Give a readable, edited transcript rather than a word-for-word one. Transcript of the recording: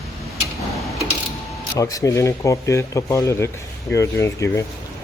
Aks milini komple toparladık. Gördüğünüz gibi.